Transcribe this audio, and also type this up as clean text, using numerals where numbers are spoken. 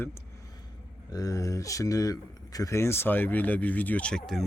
Şimdi köpeğin sahibiyle bir video çektim.